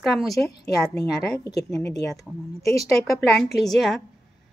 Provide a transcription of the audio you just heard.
का मुझे याद नहीं आ रहा है कि कितने में दिया था उन्होंने। तो इस टाइप का प्लांट लीजिए आप।